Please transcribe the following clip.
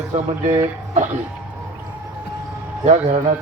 म्हणजे या घराण्यात.